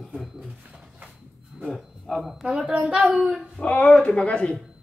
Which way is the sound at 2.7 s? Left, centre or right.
Centre.